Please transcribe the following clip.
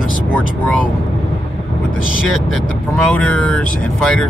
The sports world with the shit that the promoters and fighters